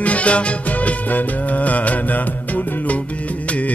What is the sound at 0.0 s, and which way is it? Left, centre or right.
Music, left.